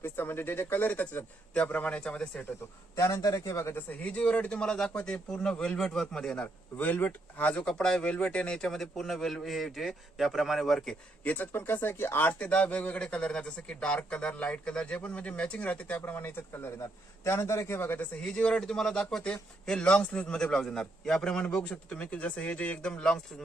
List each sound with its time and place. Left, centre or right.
0.0 s a man's voice: left; by 2.4 s centre
2.9 s a man's voice: left
3.8 s a man's voice: left
6.7 s speech: left
7.9 s a man's voice: centre
11.2 s a man's voice: left
12.4 s speech: left
16.0 s a man's voice: left
18.2 s a man's voice: centre